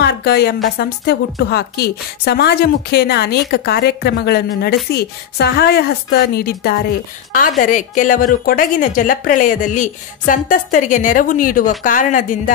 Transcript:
ಮಾರ್ಗ ಎಂಬ ಸಂಸ್ಥೆ ಹುಟ್ಟುಹಾಕಿ ಸಮಾಜ ಮುಖೇನ ಅನೇಕ ಕಾರ್ಯಕ್ರಮಗಳನ್ನು ನಡೆಸಿ ಸಹಾಯ ಹಸ್ತ ನೀಡಿದ್ದಾರೆ. ಆದರೆ ಕೆಲವರು ಕೊಡಗಿನ ಜಲಪ್ರಳಯದಲ್ಲಿ ಸಂತ್ರಸ್ತರಿಗೆ ನೆರವು ನೀಡುವ ಕಾರಣದಿಂದ.